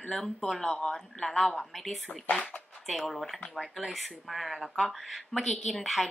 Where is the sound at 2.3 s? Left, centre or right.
Left.